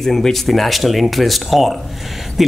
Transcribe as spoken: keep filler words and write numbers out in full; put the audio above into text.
In which the national interest or the